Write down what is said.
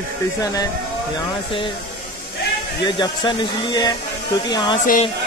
Station है। यहाँ से ये जंक्शन इसलिए है क्योंकि यहाँ से।